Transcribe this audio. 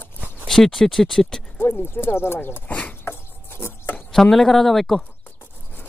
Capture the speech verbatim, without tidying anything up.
Shit shit shit shit. वो नीचे ज्यादा लगा। सामने लेकर आ जाओ बाइक को।